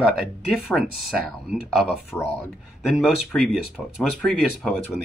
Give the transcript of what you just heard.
About a different sound of a frog than most previous poets. Most previous poets, when